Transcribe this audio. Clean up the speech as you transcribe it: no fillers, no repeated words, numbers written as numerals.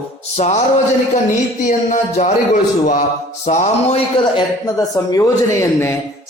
ಸಾರ್ವಜನಿಕ ನೀತಿಯನ್ನ ಜಾರಿಗೊಳಿಸುವ ಸಾಮೂಹಿಕ ಯತ್ನದ ಸಂಯೋಜನೆಯನ್ನೇ.